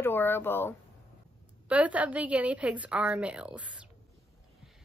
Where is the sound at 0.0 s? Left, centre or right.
Centre.